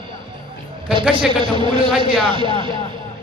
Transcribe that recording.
Ka kashe ka tafi wurin hajiya.